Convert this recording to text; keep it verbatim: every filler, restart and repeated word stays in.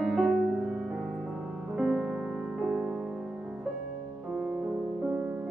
(no speech)